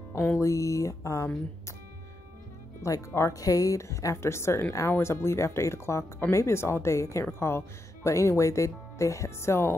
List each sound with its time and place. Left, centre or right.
0.4 s speech: left
2.8 s speech: left